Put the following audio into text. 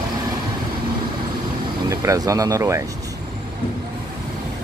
Indo para a Zona Noroeste.